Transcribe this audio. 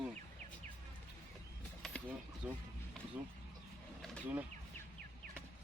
Zo, zo, zo, zo nan.